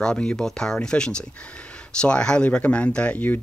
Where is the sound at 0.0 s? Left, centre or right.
Centre.